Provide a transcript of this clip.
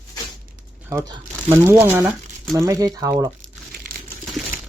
เทามันม่วงนะ มันไม่ใช่เทาหรอก